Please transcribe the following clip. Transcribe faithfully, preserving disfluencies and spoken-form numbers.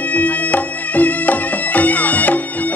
(no speech)